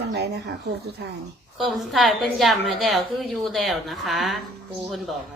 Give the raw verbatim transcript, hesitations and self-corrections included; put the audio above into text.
จังไดนะคะโค้งสุดท้ายนี่ โค้งสุดท้ายเพิ่นย้ำให้แล้วคืออยู่แล้วนะคะครูเพิ่นบอก.